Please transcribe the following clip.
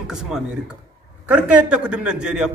Kasum America. Kar ka yadda kuɗin Najeriya.